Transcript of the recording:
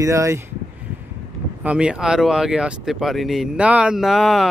বিদায় আমি আরো আগে আসতে পারিনি। না না,